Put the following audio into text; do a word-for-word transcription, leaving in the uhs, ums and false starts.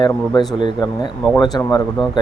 ஆயிரம் ரூபாய் சொல்லியிருக்கிறாங்க. முகலட்சணமாக இருக்கட்டும்.